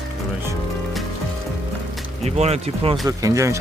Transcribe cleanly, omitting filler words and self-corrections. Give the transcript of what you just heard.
이런 식으로. 이번에 디프너스 굉장히.